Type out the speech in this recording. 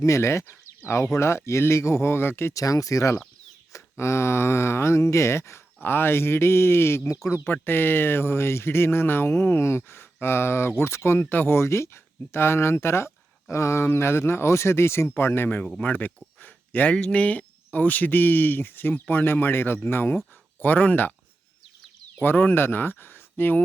ಮೇಲೆ ಆ ಹುಳ ಎಲ್ಲಿಗೂ ಹೋಗೋಕ್ಕೆ ಚಾನ್ಸ್ ಇರೋಲ್ಲ. ಹಂಗೆ ಆ ಹಿಡಿ ಮುಕ್ಕಳು ಪಟ್ಟೆ ಹಿಡಿನ ನಾವು ಗುಡ್ಸ್ಕೊತ ಹೋಗಿ ನಂತರ ಅದನ್ನು ಔಷಧಿ ಸಿಂಪಡಣೆ ಮಾಡಬೇಕು. ಎರಡನೇ ಔಷಧಿ ಸಿಂಪಡಣೆ ಮಾಡಿರೋದು ನಾವು ಕೊರಂಡನ ನೀವು.